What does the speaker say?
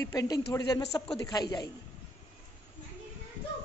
Painting थोड़ी देर में सबको दिखाई जाएगी।